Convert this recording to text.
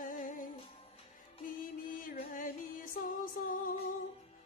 咪咪来咪嗦嗦。